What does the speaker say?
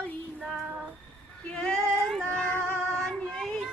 Dolina, na niej.